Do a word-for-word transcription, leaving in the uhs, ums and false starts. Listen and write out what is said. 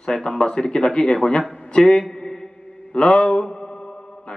Saya tambah sedikit lagi echo-nya. C, low. Nah,